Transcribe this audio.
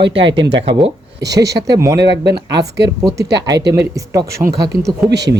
6টা আইটেম দেখাবো। সেই সাথে মনে রাখবেন আজকের প্রতিটা আইটেমের স্টক সংখ্যা কিন্তু খুবই সীমিত।